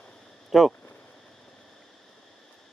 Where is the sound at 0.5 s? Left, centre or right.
Centre.